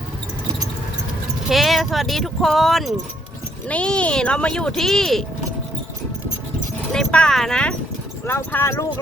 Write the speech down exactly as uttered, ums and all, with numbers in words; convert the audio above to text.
โอเค สวัสดีทุกคน นี่เรามาอยู่ที่ ในป่านะ เราพาลูก